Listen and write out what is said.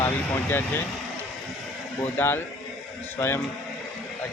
આવી પહોંચ્યા છે બોદાલ સ્વયં.